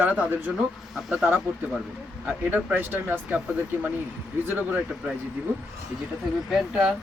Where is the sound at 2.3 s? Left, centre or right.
Right.